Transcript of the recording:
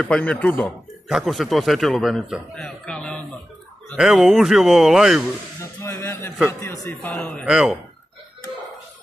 Pa im je čudno kako se to seče lubenica. Evo, Kale odmah. Evo, uživo, live. Za tvoje verne pratioce i fanove. Evo.